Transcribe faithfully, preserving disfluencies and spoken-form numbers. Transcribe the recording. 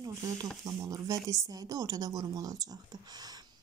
Ortada toplam olur. Və desəydi ortada vurum olacaqdı.